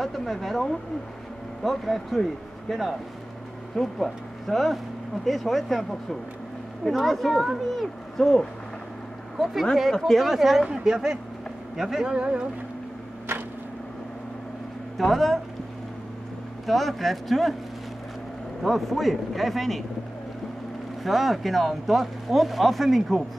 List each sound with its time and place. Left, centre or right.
0.0 s speech: centre; by 12.4 s right
13.3 s a sound: right
15.0 s speech: centre
16.6 s speech: centre
18.6 s speech: centre
21.0 s speech: centre